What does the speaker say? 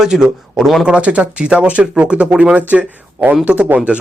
হয়েছিল, অনুমান করা হচ্ছে তার চিতাভস্মের প্রকৃত পরিমাণের চেয়ে অন্তত 50।